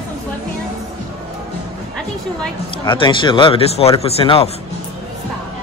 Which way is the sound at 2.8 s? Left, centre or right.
Centre.